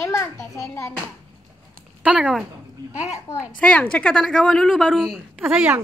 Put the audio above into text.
Memang tak sayang anak. Tak nak kawan? Tak nak kawan. Sayang, cakap tak nak kawan dulu baru tak sayang.